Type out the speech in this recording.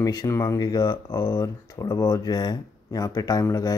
Permission मांगेगा और थोड़ा बहुत जो है यहाँ पे टाइम लगाएगा।